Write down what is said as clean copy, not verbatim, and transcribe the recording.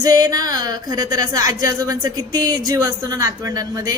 म्हणजे ना खरं तर असं आजी आजोबांचा किती जीव असतो ना नातवंडांमध्ये.